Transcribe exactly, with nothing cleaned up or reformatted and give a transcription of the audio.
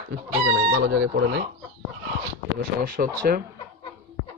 ঢোকে নাই, ভালো জায়গায় পড়ে নাই, কোনো সমস্যা হচ্ছে।